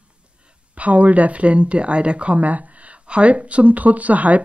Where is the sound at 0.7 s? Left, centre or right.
Right.